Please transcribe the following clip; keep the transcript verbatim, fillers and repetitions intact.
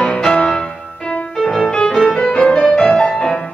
(no speech)